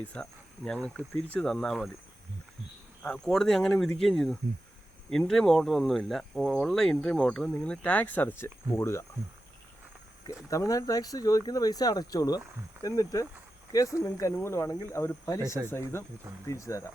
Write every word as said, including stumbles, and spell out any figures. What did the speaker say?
പൈസ ഞങ്ങൾക്ക് തിരിച്ചു തന്നാൽ മതി. ആ, കോടതി അങ്ങനെ വിധിക്കുകയും ചെയ്തു. ഇൻട്രീം ഓർഡർ ഒന്നുമില്ല, ഉ- ഉള്ള ഇൻട്രീം ഓർഡർ നിങ്ങൾ ടാക്സ് അടച്ച് ഓടുക. തമിഴ്നാട് ടാക്സ് ചോദിക്കുന്ന പൈസ അടച്ചോളുക. എന്നിട്ട് കേസ് നിങ്ങൾക്ക് അനുകൂലമാണെങ്കിൽ അവർ പലിശ സഹിതം തിരിച്ചു തരാം.